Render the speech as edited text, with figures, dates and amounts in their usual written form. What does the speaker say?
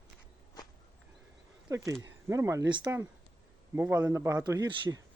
Такий нормальний стан. Бували набагато гірші.